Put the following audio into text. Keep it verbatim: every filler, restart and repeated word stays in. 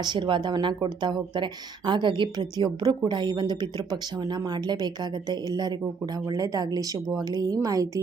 ಆಶೀರ್ವಾದವನ್ನು ಕೊಡ್ತಾ ಹೋಗ್ತಾರೆ. ಹಾಗಾಗಿ ಪ್ರತಿಯೊಬ್ಬರೂ ಕೂಡ ಈ ಒಂದು ಪಿತೃಪಕ್ಷವನ್ನು ಮಾಡಲೇಬೇಕಾಗತ್ತೆ. ಎಲ್ಲರಿಗೂ ಕೂಡ ಒಳ್ಳೆಯದಾಗಲಿ, ಶುಭವಾಗಲಿ. ಈ ಮಾಹಿತಿ.